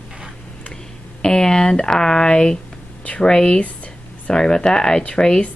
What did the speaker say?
And I traced, sorry about that, I traced